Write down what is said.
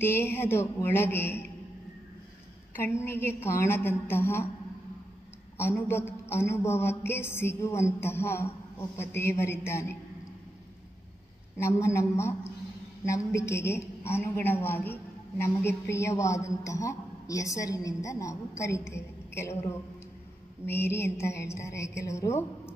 ದೇಹದ ಒಳಗೆ ಕಣ್ಣಿಗೆ ಕಾಣದಂತಹ ಅನುಭವಕ್ಕೆ ಸಿಗುವಂತಹ ಒಬ್ಬ ದೇವರಿದ್ದಾನೆ. ನಮ್ಮ ನಮ್ಮ ನಂಬಿಕೆಗೆ ಅನುಗುಣವಾಗಿ ನಮಗೆ ಪ್ರಿಯವಾದಂತಹ ಹೆಸರಿನಿಂದ ನಾವು ಕರಿತೇವೆ. ಕೆಲವರು ಮೇರಿ ಅಂತ ಹೇಳ್ತಾರೆ, ಕೆಲವರು.